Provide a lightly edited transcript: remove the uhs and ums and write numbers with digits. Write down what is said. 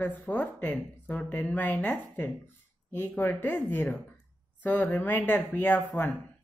Plus 4 10. So 10 minus 10 equal to 0. So remainder P of 1.